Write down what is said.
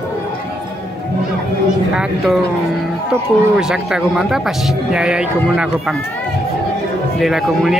Hatun Topo llaktakumantapash ña yaykumunakupan. De la comunidad.